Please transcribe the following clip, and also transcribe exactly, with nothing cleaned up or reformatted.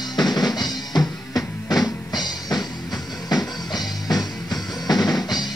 (no speech)